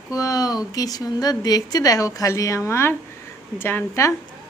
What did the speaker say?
কি সুন্দর দেখছে দেখো খালি আমার জানটা।